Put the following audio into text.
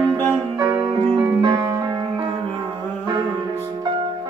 Ben günler.